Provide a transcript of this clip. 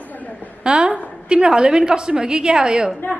तिम्रो Halloween costume हो कि क्या हो यो?